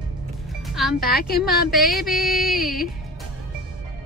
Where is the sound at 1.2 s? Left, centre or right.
Left.